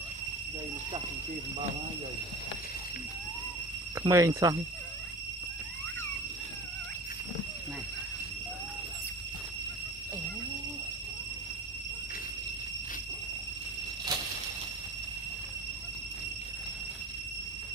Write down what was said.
យាយមកចាស់គេសម្បើមហើយយាយ ក្មេងសោះ។ ណែ។